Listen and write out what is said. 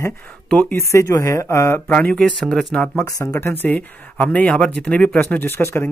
तो इससे जो है प्राणियों के संरचनात्मक संगठन से हमने यहाँ पर जितने भी प्रश्न डिस्कस करेंगे।